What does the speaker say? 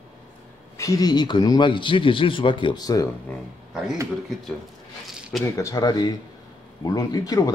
필히 이 근육막이 질겨질 수밖에 없어요. 당연히 그렇겠죠. 그러니까 차라리 물론 1kg보다